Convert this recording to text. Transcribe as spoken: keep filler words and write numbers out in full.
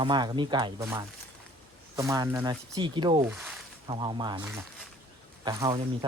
ามาก็มีไก่ประมาณ ประมาณนั้นนะสิบสี่กิโลเฮาเฮามานี่นะ แต่เฮายังมี